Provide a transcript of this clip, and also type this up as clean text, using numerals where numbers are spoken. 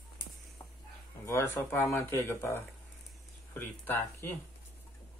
Agora só para a manteiga para fritar aqui.